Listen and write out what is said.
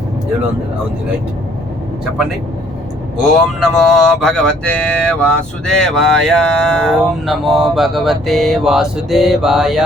జేబులో ఉంది, ఉంది, రైట్. చెప్పండి. ఓం నమో భగవతే వాసుదేవాయ. ఓం నమో భగవతే వాసుదేవాయ.